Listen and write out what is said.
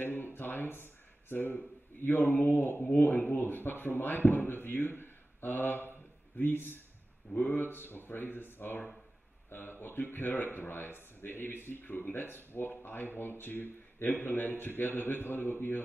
10 times, so you're more involved. But from my point of view, these words or phrases are or do characterize the ABC group, and that's what I want to implement together with Oliver Bierhoff.